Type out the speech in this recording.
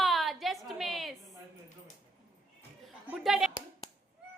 Just miss. బుడ్డ.